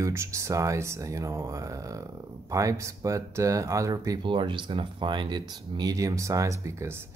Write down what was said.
Huge size, pipes, but other people are just gonna find it medium size because